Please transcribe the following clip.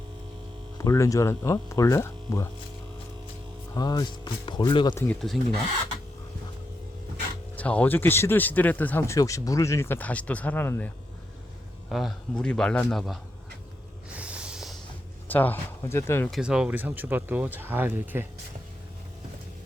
벌레인 줄 알았, 어? 벌레? 뭐야? 아, 뭐 벌레 같은 게 또 생기나? 자, 어저께 시들시들했던 상추 역시 물을 주니까 다시 또 살아났네요. 아, 물이 말랐나봐. 자, 어쨌든 이렇게 해서 우리 상추밭도 잘 이렇게.